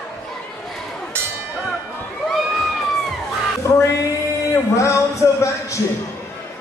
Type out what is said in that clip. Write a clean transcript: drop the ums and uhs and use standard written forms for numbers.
Three rounds of action.